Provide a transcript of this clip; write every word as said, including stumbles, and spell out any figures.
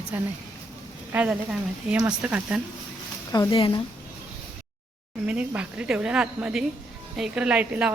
नाही काय झालं काय माहिती. हे मस्त खातान, खाऊ दे ना. मी एक भाकरी ठेवल्या ना आतमध्ये, इकडे लाईटी लावा.